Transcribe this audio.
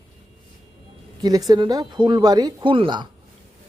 কি লিখছেন এটা? ফুলবাড়ি, খুলনা।